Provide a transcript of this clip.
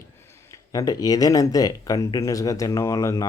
అంటే ఏదైనా అంతే, కంటిన్యూస్గా తినడం వల్ల.